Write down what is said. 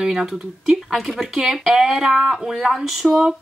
Indovinato tutti, anche perché era un lancio.